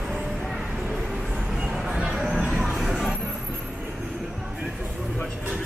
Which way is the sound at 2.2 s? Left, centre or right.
Centre.